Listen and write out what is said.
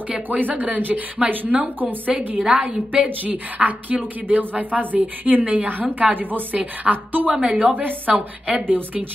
Porque é coisa grande, mas não conseguirá impedir aquilo que Deus vai fazer e nem arrancar de você a tua melhor versão. É Deus quem te